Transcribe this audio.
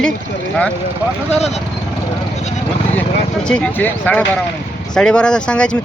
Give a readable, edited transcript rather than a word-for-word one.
हिचे? हिचे 12.5 म्हणायचे. 12,500 सांगायचे.